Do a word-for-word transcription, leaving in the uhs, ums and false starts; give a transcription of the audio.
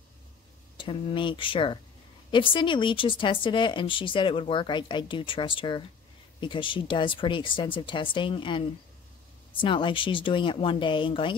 To make sure. If Cindy Leach has tested it and she said it would work, I, I do trust her because she does pretty extensive testing, and it's not like she's doing it one day and going,